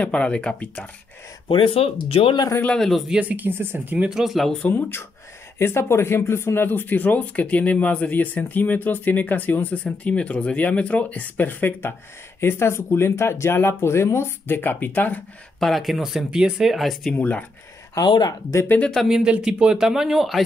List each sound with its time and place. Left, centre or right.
0.0 s speech: centre
1.5 s speech: left
2.6 s speech: centre
3.1 s speech: centre
4.1 s speech: centre
4.6 s speech: left
15.6 s speech: centre
17.2 s speech: centre
19.0 s speech: centre